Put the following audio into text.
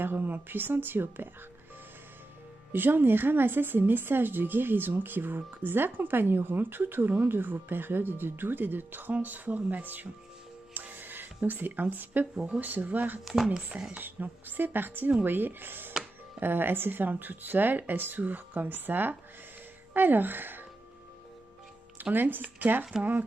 Particulièrement puissante y opère. J'en ai ramassé ces messages de guérison qui vous accompagneront tout au long de vos périodes de doute et de transformation. Donc c'est un petit peu pour recevoir des messages. Donc c'est parti, donc vous voyez, elle se ferme toute seule, elle s'ouvre comme ça. Alors, on a une petite carte, hein,